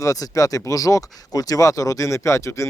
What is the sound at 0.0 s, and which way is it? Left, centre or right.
Speech, left.